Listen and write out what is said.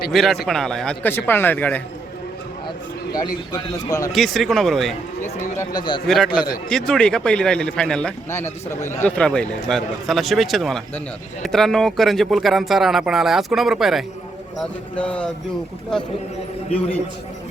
विराट पण आलाय. आज कशी पाळणार आहेत गाड्या? आज गाडी कठीणच पळणार. केसरी कोणाबरोबर आहे? केसरी विराटलाच आहे आज. विराटलाच आहे. तीच जोडी आहे का पहिली राहिलेली फायनलला? नाही ना, दुसरा बैल. दुसरा बैल आहे. बरं बरं, चला, शुभेच्छा तुम्हाला. धन्यवाद. मित्रांनो, करंजे पुलकरांचा राणा पण आलाय. आज कोणाबरोबर पायरा आहे? आज इथलं कुठलं असतो बिवरी.